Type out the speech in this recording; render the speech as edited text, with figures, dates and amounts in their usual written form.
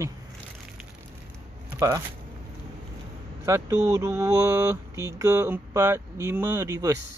Nampak ah? 1, 2, 3, 4, 5 reverse.